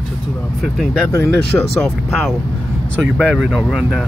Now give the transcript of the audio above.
To 2015. That thing that shuts off the power so your battery don't run down.